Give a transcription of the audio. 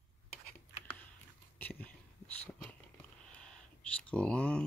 Okay, so just go along.